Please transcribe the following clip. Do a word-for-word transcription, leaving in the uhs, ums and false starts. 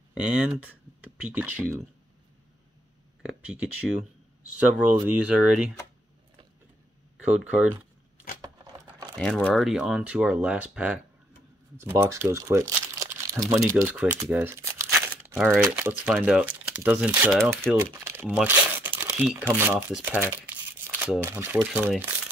And the Pikachu. Got Pikachu. Several of these already. Code card. And we're already on to our last pack. This box goes quick. Money goes quick, you guys. All right, let's find out. It doesn't, uh, I don't feel much heat coming off this pack. So, unfortunately,